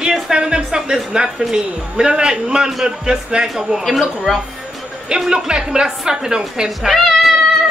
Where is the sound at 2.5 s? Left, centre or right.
Centre.